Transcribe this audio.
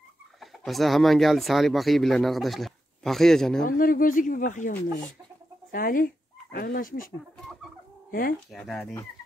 Mesela hemen geldi Salih bakıyor bilen arkadaşlar. Bakıyor canım. Onları gözü gibi bakıyor onlara. Salih ağırlaşmış mı? He? Ya daha değil.